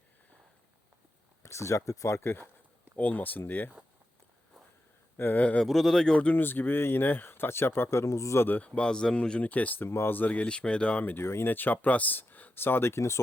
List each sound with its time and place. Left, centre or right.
1.4 s speech: left
2.2 s speech: left
3.0 s speech: left
5.1 s speech: left
5.6 s speech: centre
6.3 s speech: left
8.4 s speech: left
8.6 s speech: left
9.4 s speech: left
11.2 s speech: left
11.4 s speech: left
12.5 s speech: left